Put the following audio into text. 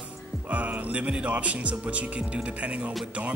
limited options of what you can do depending on what dorm